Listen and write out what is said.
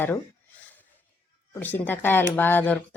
ఇప్పుడు చింతకాయలు బాగా దొరుకుతాయి.